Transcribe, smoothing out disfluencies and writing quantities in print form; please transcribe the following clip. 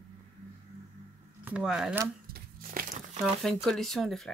Voilà. On va faire une collection des flashs.